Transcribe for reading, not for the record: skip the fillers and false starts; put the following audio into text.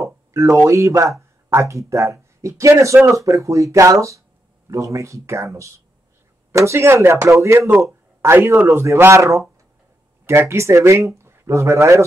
Lo iba a quitar. ¿Y quiénes son los perjudicados? Los mexicanos. Pero síganle aplaudiendo a ídolos de barro, que aquí se ven los verdaderos.